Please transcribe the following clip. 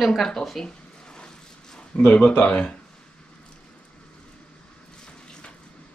Cartofii. Dă-i bătaie.